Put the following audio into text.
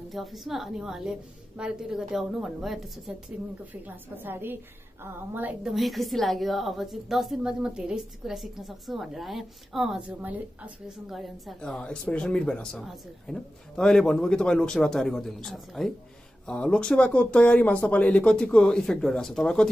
हुनुहुन्थ्यो अफिसमा, अनि उहाँले 12-13 गते आउनु भन्नुभयो। त्यस पछाडि 3 दिनको फ्री क्लास पछाडि मलाई एकदमै खुसी लाग्यो। अब चाहिँ 10 दिनमा चाहिँ म धेरै कुरा सिक्न सक्छु भनेर आएँ। हजुर, मैले एक्सपेक्टेसन गरे अनुसार। एक्सपेक्टेसन मिट भइरहेछ। हजुर। होइन, तपाईँले भन्नुभयो कि तपाईँ लोकसेवा तयारी गर्दै हुनुहुन्छ है। लोकसेवाको तयारीमा चाहिँ तपाईँले यसले कतिको इफेक्ट गरिरहेछ? तपाईँ कति?